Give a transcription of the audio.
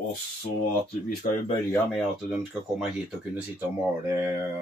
Og så at vi skal jo børja med at de skal komme hit og kunne sitte og male.